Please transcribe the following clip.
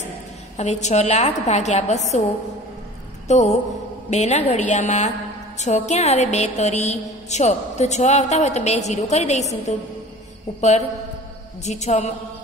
હવે 6 લાખ ભાગ્યા 200, તો બેના ઘડિયામાં છ ક્યાં આવે? બે તરી છ. તો છ આવતા હોય તો બે જીરો કરી દઈશું. તો ઉપર જી છ.